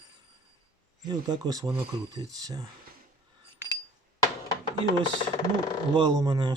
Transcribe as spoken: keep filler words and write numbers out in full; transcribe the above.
І отак ось воно крутиться. І ось, ну, вал у мене.